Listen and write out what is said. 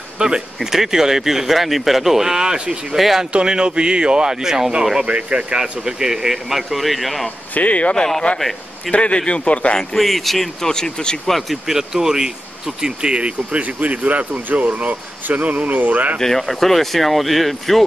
Vabbè. Il trittico dei più grandi imperatori. Ah, sì, vabbè. E Antonino Pio, diciamo pure. No, vabbè, cazzo, perché Marco Aurelio no? Sì, vabbè, no, vabbè. Tre dei più importanti. In quei 100-150 imperatori tutti interi, compresi quelli durati un giorno, se non un'ora. Quello che stimiamo di più.